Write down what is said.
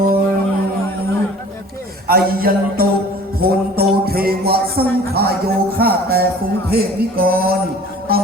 อายันโตโพนโตเทวะสังขายโยข้าแต่ฝูงเทพนิกร